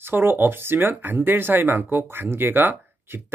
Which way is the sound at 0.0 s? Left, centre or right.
Right.